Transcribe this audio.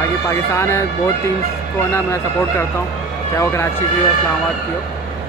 बाकी पाकिस्तान है, बहुत टीम्स को ना मैं सपोर्ट करता हूँ, चाहे वो कराची की हो, इस्लामाबाद की हो।